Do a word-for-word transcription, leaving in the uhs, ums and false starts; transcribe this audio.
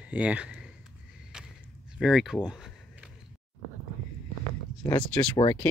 Yeah, it's very cool. So that's just where I came.